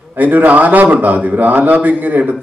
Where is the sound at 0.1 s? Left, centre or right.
Right.